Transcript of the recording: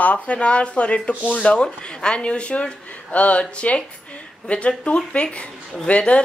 Half an hour for it to cool down, and you should check with a toothpick whether